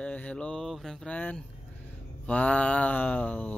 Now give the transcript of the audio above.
Hello friend friend. Wow.